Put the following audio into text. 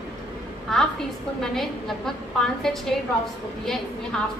Half tea spoon मैंने लगभग 5 से 6 ड्रॉप्स होती है इसमें, हाफ।